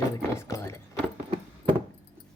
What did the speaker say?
పెట్టేసుకోవాలి.